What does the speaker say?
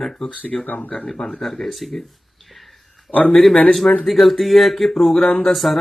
نیٹ ورک سیگے، اوہ کم کرنے بند کر گئے سیگے۔ اور میری مینجمنٹ دی غلطی ہے کہ پروگرام دا سارا